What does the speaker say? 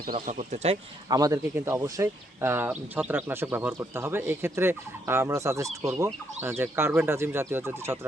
রক্ষা করতে চাই, আমাদেরকে কিন্তু অবশ্যই ছত্রাকনাশক ব্যবহার করতে হবে। এক্ষেত্রে আমরা সাজেস্ট করব যে কার্বেন্ডাজিম জাতীয় যদি ছত্রাক।